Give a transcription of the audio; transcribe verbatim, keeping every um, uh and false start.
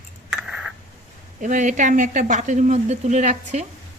এবার এটা আমি একটা বাটির মধ্যে তুলে রাখছি।